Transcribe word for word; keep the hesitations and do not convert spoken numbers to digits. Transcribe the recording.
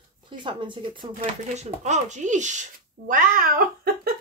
Please help me to get some clarification. Oh, geez. Wow.